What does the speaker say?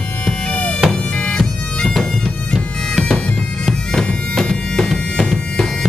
(no speech)